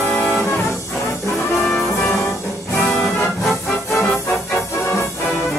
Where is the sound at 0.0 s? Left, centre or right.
Left.